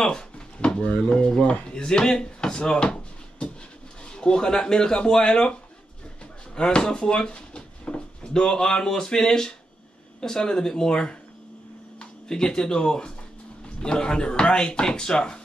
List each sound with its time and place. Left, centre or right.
0.0 s drawer open or close: centre
0.8 s speech: left
6.5 s drawer open or close: left
8.3 s speech: centre